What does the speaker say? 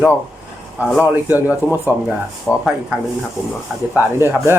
รอเลยเครื่องเดียวทุกมาซ่อมก็ขออภัยอีกครั้งหนึ่งนะครับผมเนาะอาจจะสายเรื่อยๆครับเด้อ